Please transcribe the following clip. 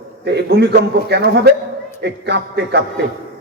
তো এই ভূমিকম্প কেন হবে? এই কাঁপতে কাঁপতে।